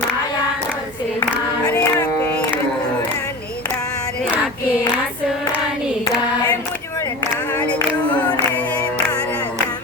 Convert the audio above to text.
માયાનો છે માલ. અરે આંખે આંસુડાની ધાર. આંખે આંસુડાની ધાર. એ મૂંઝવણ ટાળજો રે મારા.